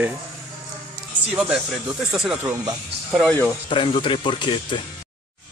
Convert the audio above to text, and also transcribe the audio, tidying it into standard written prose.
Sì, vabbè, Freddo, te stasera tromba. Però io prendo tre porchette.